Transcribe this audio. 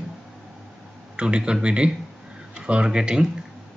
2DCodeBD for getting.